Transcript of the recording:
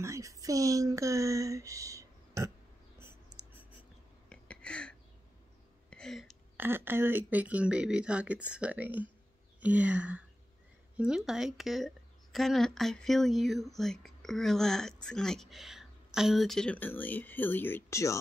My fingers. I like making baby talk, it's funny. Yeah. And you like it. Kinda, I feel you, like, relaxing. Like, I legitimately feel your jaw.